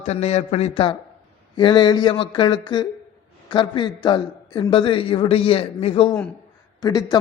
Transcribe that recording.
தன்னை அர்ப்பணித்தார். ஏழை எளிய மக்களுக்கு கற்பித்தல் என்பது இவருடைய மிகவும் பிடித்த.